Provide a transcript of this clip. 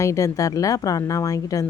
வாங்கிட்டு வந்து தரல. அப்புறம் அண்ணா வாங்கிட்டு வந்து.